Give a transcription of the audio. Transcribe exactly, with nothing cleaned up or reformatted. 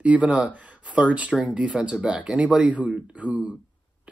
Even a third string defensive back. Anybody who, who